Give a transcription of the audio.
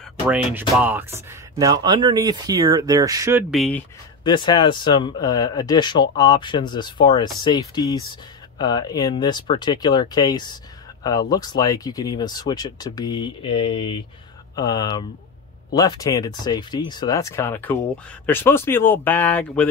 Range box. Now underneath here, there should be, this has some additional options as far as safeties in this particular case. Looks like you can even switch it to be a left-handed safety, so that's kind of cool. There's supposed to be a little bag with